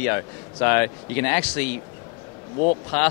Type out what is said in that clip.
So you can actually walk past.